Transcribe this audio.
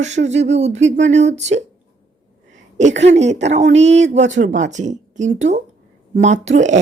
বর্ষজীবী উদ্ভিদ মানে হচ্ছে এখানে তারা অনেক বছর বাঁচে, কিন্তু মাত্র।